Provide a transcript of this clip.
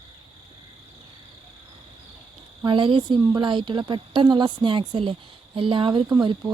വളരെ സിമ്പിളായിട്ടുള്ള പെട്ടെന്നുള്ള സ്നാക്സ് അല്ലേ, എല്ലാവർക്കും ഒരുപോലെ.